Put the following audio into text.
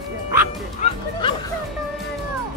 クリスちゃんだ。